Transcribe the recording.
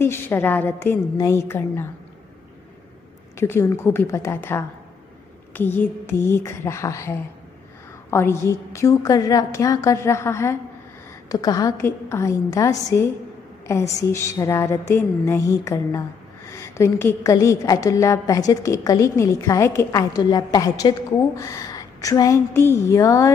शरारतें नहीं करना, क्योंकि उनको भी पता था कि ये देख रहा है और ये क्यों कर रहा, क्या कर रहा है। तो कहा कि आइंदा से ऐसी शरारतें नहीं करना। तो इनके कलीग आयतुल्लाह बहजत के एक कलीग ने लिखा है कि आयतुल्लाह बहजत को 20 ईयर।